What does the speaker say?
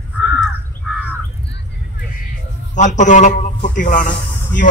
40ഓളം കുട്ടികളാണ് ഈ.